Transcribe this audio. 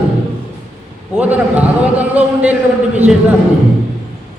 పోతన భాగవతంలో ఉండేటువంటి విశేషాలు.